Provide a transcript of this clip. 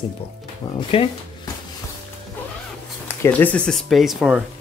Simple. Okay. Okay, this is the space for